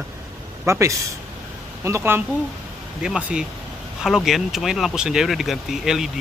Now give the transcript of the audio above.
lapis. Untuk lampu dia masih halogen, cuma ini lampu senjaya udah diganti LED.